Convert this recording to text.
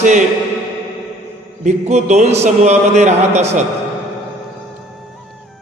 असे भिक्खू दोन समूहामध्ये राहत असत.